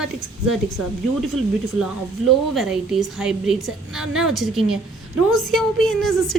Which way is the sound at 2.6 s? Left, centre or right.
Centre.